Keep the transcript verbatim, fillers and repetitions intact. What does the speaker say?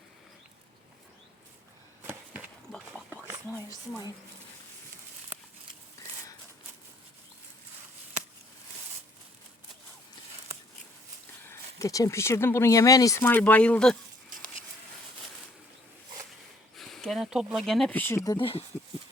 Bak bak bak İsmail İsmail. Geçen pişirdim bunu yemeğin, İsmail bayıldı. Gene topla gene pişir dedi.